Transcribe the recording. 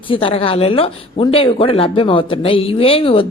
తరహాలలో ఉండేవి కూడా లభ్యమవుతున్నాయి. ఇవేమి.